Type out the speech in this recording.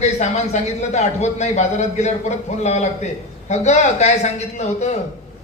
काही सामान सांगितलं तर आठवत नाही, बाजारात गेल्यावर परत फोन लावा लागते, अगं काय सांगितलं होतं.